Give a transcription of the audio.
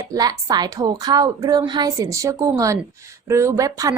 และสายโทรเข้าเรื่องให้สินเชื่อกู้เงิน หรือเว็บพ